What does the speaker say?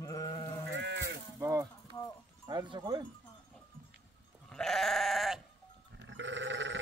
با. هر چه خوبه؟